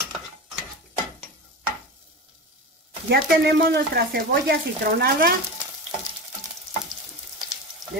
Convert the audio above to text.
Ya tenemos nuestra cebolla citronada. Le